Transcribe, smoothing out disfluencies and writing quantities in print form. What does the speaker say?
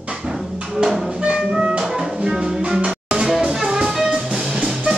(no speech)